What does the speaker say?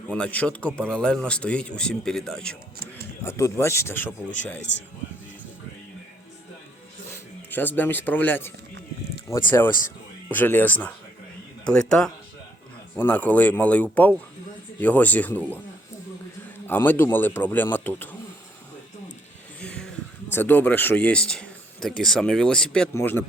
Вона чітко паралельно стоїть усім передачам. А тут бачите, що виходить? Зараз будемо справляти. Оце ось железна плита. Вона, коли малий упав, його зігнуло. А ми думали, проблема тут. Це добре, що є такий самий велосипед, можна.